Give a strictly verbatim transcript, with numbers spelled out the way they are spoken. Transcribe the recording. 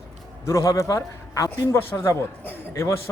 দুরূহ ব্যাপার। তিন বছর যাবৎ এবছর।